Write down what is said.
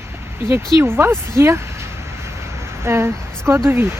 Які у вас є складові.